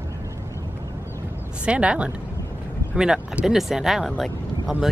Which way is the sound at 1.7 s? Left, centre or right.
Centre.